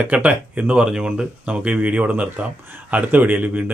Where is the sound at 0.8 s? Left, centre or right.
Right.